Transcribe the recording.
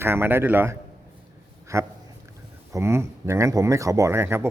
คามาได้ด้วยเหรอ ครับ ผมอย่างนั้นผมไม่ขอบอกแล้วกันครับว่า